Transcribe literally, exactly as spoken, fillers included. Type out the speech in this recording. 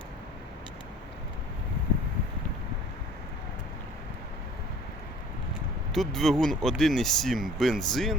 Тут двигун один і сім бензин.